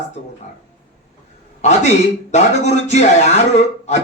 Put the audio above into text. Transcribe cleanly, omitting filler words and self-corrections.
ఉన్నాడు. అది దాని గురించి ఆ 6.